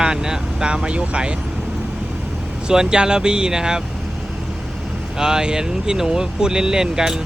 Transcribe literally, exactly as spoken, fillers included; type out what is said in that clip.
นะตามอายุไข ส่วนจาระบีนะครับ เเห็นพี่หนูพูดเล่นๆกัน